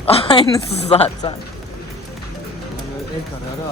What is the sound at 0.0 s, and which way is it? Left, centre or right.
Speech, centre.